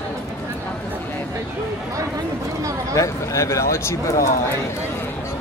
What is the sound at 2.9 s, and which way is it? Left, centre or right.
Speech, left.